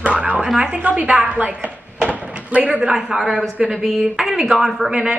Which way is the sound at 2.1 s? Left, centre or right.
Right.